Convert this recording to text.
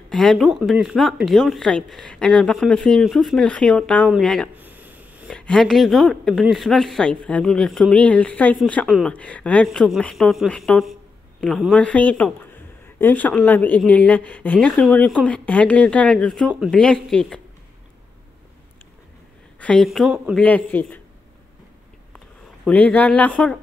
هادو بالنسبة ديال الصيف، أنا باقي ما فينيتوش من الخيوطه ومن هذا. هاد les زور بالنسبة للصيف، هادو درتهم ليه للصيف ان شاء الله، غير الثوب محطوط محطوط، اللهم نخيطو ان شاء الله بإذن الله. هنا كنوريكم هاد les زار درتو بلاستيك، خيطو بلاستيك، وليزار الآخر.